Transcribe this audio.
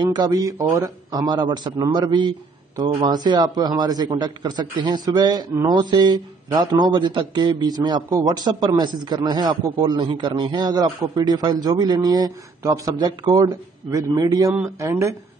का भी और हमारा व्हाट्सएप नंबर भी, तो वहां से आप हमारे से कांटेक्ट कर सकते हैं। सुबह 9 से रात 9 बजे तक के बीच में आपको व्हाट्सएप पर मैसेज करना है, आपको कॉल नहीं करनी है। अगर आपको पीडीएफ फाइल जो भी लेनी है तो आप subject code with medium and